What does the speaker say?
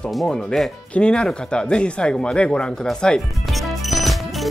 と思うので、気になる方ぜひ最後までご覧ください。